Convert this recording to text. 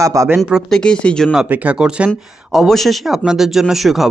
পাবেন, প্রত্যেকেই সেই জন্য অপেক্ষা করছেন। অবশেষে আপনাদের জন্য সুখবর।